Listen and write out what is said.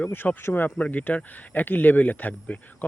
এবং সবসময় আপনার গিটার একই লেভেলে থাকবে।